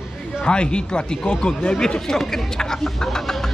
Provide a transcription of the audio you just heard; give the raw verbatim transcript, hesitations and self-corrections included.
Haj Hitler, ty kokot, nevieš to kričať.